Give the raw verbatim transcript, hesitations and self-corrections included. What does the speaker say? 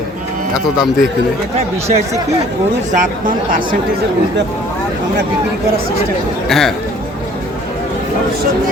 এত দাম দিয়ে কিনে? এটা বিষয় হচ্ছে কি, গরুর জাতমান পার্সেন্টেজে গরুটা আমরা বিক্রি করার চেষ্টা করি। হ্যাঁ। ভবিষ্যৎ।